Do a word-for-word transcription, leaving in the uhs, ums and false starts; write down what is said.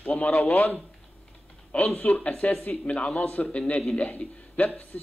ومروان عنصر أساسي من عناصر النادي الأهلي. نفس.